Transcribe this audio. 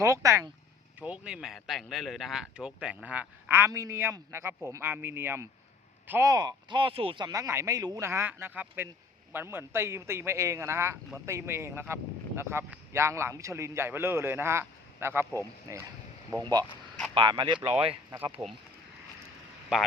ช้คแต่งโช้คนี่แหมแต่งได้เลยนะฮะโช้คแต่งนะฮะอาร์มีเนียมนะครับผมอาร์มีเนียม ท่อสูตรสำนักไหนไม่รู้นะฮะนะครับเป็นเหมือนตีมาเองนะฮะเหมือนตีมาเองนะครับนะครับยางหลังมิชลินใหญ่เบ้อเร่อเลยนะฮะนะครับผมนี่บงเบาะปาดมาเรียบร้อยนะครับผม ปาด